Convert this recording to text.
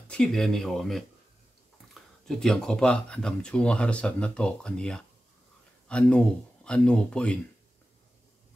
Thi leh a ni awm e. Chutiang khawpa dam chhunga harsatna tawk a nia. A nu pawhin.